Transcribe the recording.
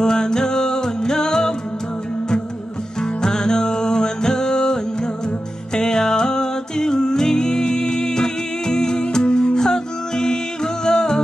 I know, I know, I know, I know, I know. Hey, I ought to leave alone.